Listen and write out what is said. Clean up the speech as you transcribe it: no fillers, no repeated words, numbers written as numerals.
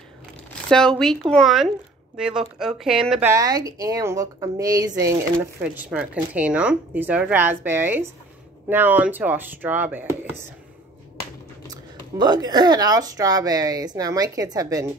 So week one, they look okay in the bag and look amazing in the FridgeSmart container. These are raspberries. Now on to our strawberries. Look at our strawberries. Now my kids have been